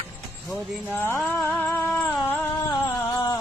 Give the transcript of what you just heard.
হরি না।